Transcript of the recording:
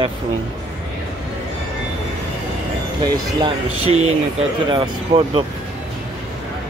Bathroom. Play slot machine and go to the sport book.